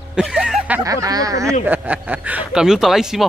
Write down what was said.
Culpa tua, Camilo. O Camilo tá lá em cima.